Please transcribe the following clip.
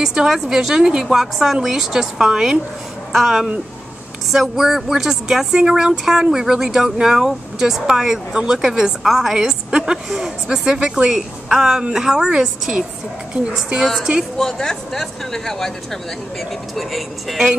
He still has vision. He walks on leash just fine. So we're just guessing around 10. We really don't know just by the look of his eyes specifically. How are his teeth? Can you see his teeth? Well, that's kind of how I determined that he may be between 8 and 10. 8.